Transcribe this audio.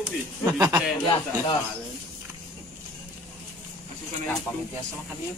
Ya, tos. Nah, pami tiasa mah ka dieu.